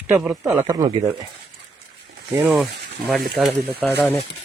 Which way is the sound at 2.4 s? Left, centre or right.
Centre.